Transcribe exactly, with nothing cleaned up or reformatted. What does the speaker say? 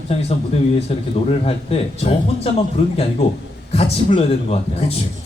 입장에서 무대 위에서 이렇게 노래를 할 때 저 혼자만 부르는 게 아니고 같이 불러야 되는 것 같아요. 그치.